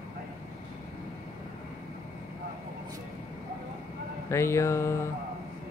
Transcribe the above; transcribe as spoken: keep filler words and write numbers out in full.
はいよ。